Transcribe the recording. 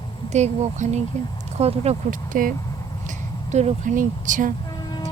দেখবো ওখানে গিয়ে কতটা ঘুরতে তোর ওখানে ইচ্ছা।